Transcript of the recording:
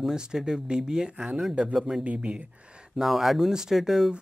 Administrative DBA and a development DBA. Now administrative